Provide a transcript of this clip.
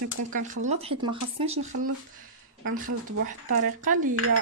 نكون كنخلط حيت ما خاصنيش نخلط، غنخلط بواحد الطريقة اللي هي.